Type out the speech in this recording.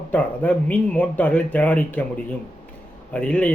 அதாவது மின் மோட்டார்களை தயாரிக்க முடியும். அது இல்லை.